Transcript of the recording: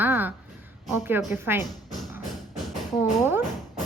Okay, fine. 4.